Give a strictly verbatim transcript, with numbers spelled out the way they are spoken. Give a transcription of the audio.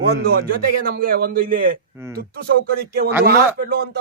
ಒಂದು ಜೊತೆಗೆ ನಮ್ಗೆ ಒಂದು ಇಲ್ಲಿ ತುರ್ತು ಸೌಕರ್ಯಕ್ಕೆ ಒಂದು ಹಾಸ್ಪಿಟಲ್ ಅಂತ.